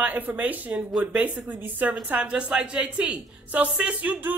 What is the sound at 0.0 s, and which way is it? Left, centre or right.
A woman's voice, right.